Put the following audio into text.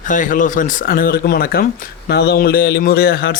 Hi hello friends, அனைவருக்கும் வணக்கம். நான் தான் உங்களுடைய லிமூரியா ஹார்ட்.